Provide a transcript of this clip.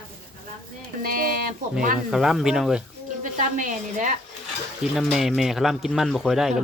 แน่พวก แม่ มัน คลำพี่น้องเอ้ย กินไปตามแม่นี่แหละ กินน้ำแม่แม่คลำกินมันบ่ค่อยได้ก็